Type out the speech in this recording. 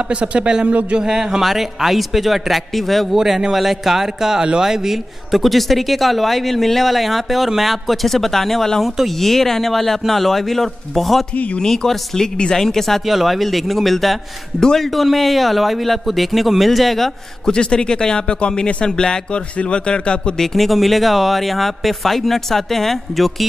पे सबसे पहले हम लोग जो है हमारे आईज पे जो अट्रैक्टिव है वो रहने वाला है कार का अलॉय व्हील। तो कुछ इस तरीके का अलॉय व्हील मिलने वाला है यहाँ पे और मैं आपको अच्छे से बताने वाला हूँ। तो ये रहने वाला है अपना अलॉय व्हील और बहुत ही यूनिक और स्लिक डिज़ाइन के साथ ये अलॉय व्हील देखने को मिलता है। डुअल टोन में ये अलॉय व्हील आपको देखने को मिल जाएगा। कुछ इस तरीके का यहाँ पे कॉम्बिनेशन ब्लैक और सिल्वर कलर का आपको देखने को मिलेगा। और यहाँ पे 5 नट्स आते हैं जो कि